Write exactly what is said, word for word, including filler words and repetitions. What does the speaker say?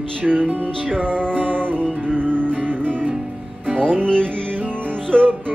Yonder on the hills of.